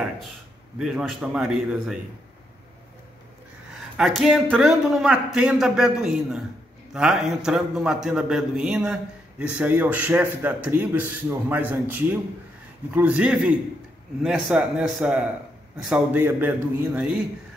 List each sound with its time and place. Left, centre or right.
0.7 s a man's voice: centre
3.9 s a man's voice: centre